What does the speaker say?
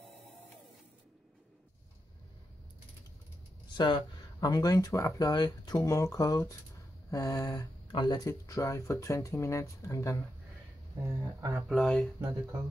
So I'm going to apply two more coats. I'll let it dry for 20 minutes and then I apply another coat.